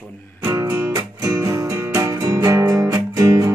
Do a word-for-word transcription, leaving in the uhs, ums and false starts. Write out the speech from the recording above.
Pun.